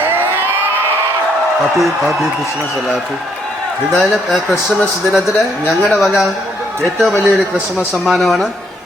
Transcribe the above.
Happy happy Christmas എല്ലാവർക്കും. എന്തായാലും Christmas ദിനത്തിൽ ഞങ്ങളുടെ വക ഏറ്റവും വലിയൊരു ക്രിസ്മസ് സമ്മാനമാണ്.